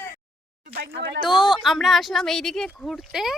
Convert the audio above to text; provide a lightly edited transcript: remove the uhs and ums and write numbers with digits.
তো আমরা আসলাম এইদিকে ঘুরতে।